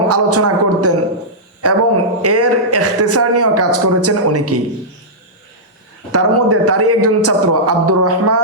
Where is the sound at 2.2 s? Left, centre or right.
Right.